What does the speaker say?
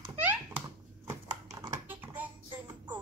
Ik ben een.